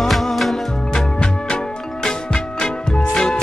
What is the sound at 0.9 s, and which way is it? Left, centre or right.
Music, centre.